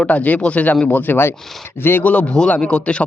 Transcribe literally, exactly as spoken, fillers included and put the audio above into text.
যে প্রসেসে আমি বলছি ভাই, যেগুলো ভুল আমি করতে সব।